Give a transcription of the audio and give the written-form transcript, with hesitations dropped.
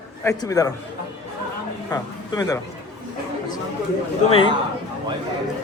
এই তুমি দাঁড়াও, হ্যাঁ তুমি দাঁড়াও। আচ্ছা, তুমি।